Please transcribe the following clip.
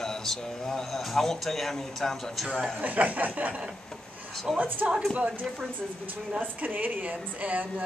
So I won't tell you how many times I tried. Well, let's talk about differences between us Canadians and